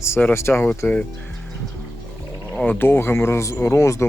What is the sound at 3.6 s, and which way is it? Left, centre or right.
Speech, left.